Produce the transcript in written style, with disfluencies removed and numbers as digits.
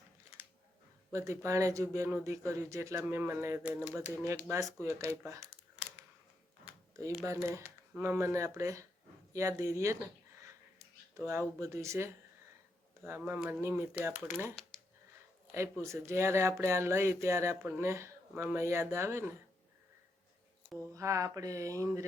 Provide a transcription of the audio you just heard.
બધી ભાણેજુ બેનું દીકરીઓ જેટલા મહેમાન આવ્યા એને બધીને એક બાસકું એક આપ્યા. તો એ બાને મામાને આપણે યાદી રહીએ ને, તો આવું બધું છે. તો આ મામા નિમિત્તે આપણને આપ્યું છે. જ્યારે આપણે આ લઈ ત્યારે આપણને મામા યાદ આવે ને. તો હા, આપણે ઇન્દ્ર.